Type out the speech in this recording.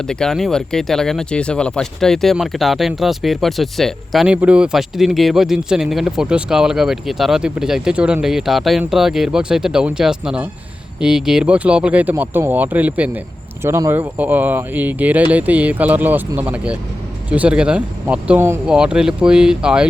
కానీ వర్క్ అయితే ఎలాగైనా చేసేవాళ్ళు. ఫస్ట్ అయితే మనకి టాటా intra spare parts వచ్చాయి. కానీ ఇప్పుడు ఫస్ట్ దీన్ని గేర్ బాక్స్ దించాను, ఎందుకంటే ఫొటోస్ కావాలి కాబట్టి. తర్వాత ఇప్పుడు అయితే చూడండి, ఈ టాటా intra gear box అయితే డౌన్ చేస్తున్నాను. ఈ గేర్ బాక్స్ లోపలికి అయితే మొత్తం వాటర్ వెళ్ళిపోయింది. చూడండి, ఈ గేర్ ఆయిల్ అయితే ఏ కలర్లో వస్తుందో మనకి చూసారు కదా, మొత్తం వాటర్ వెళ్ళిపోయి ఆయిల్.